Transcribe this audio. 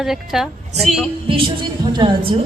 একটা শ্রী বিশ্বজিৎ ভট্টাচার্য।